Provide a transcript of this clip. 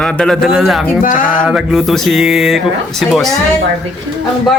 Dala-dala lang, tsaka nagluto si boss. Ayan. Ang.